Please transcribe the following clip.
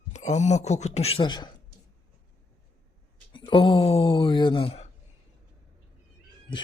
Amma kokutmuşlar. Oo yanam.